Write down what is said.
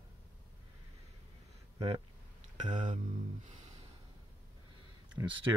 That. Steer.